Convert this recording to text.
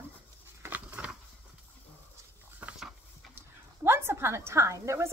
Once upon a time, there was